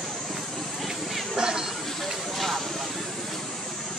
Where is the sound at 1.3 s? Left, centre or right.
Right.